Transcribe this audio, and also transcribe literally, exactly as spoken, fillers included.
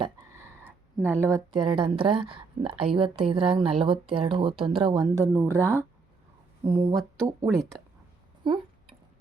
ನಲ್ವತ್ತೆರಡು ಅಂದ್ರೆ ಐವತ್ತೈದರಾಗ ನಲ್ವತ್ತೆರಡು ಹೋತಂದ್ರೆ ಒಂದು ನೂರ ಮೂವತ್ತು ಉಳಿತು. ಹ್ಞೂ.